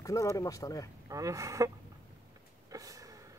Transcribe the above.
くなられましたね。